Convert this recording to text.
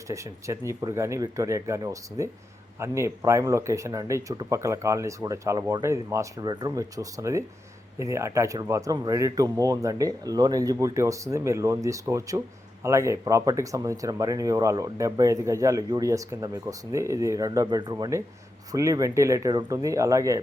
Station చట్నీపూర్ కానీ విక్టోరియాకి కానీ వస్తుంది. అన్ని ప్రైమ్ లొకేషన్ అండి. చుట్టుపక్కల కాలనీస్ కూడా చాలా బాగుంటాయి. ఇది మాస్టర్ బెడ్రూమ్ మీరు చూస్తున్నది. ఇది attached bathroom, ready to move ఉందండి. లోన్ ఎలిజిబిలిటీ వస్తుంది, మీరు లోన్ తీసుకోవచ్చు. అలాగే ప్రాపర్టీకి సంబంధించిన మరిన్ని వివరాలు, 75 గజాలు యూడిఎస్ కింద మీకు వస్తుంది. ఇది రెండో బెడ్రూమ్ అండి. ఫుల్లీ వెంటిలేటెడ్ ఉంటుంది. అలాగే.